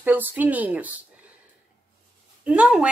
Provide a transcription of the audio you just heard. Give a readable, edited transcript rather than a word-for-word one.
Pelos fininhos. Não.